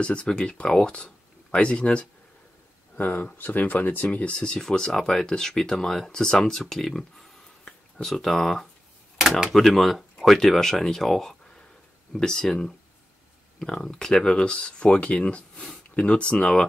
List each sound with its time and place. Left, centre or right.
0.0 s speech: left
3.0 s speech: left; by 16.6 s centre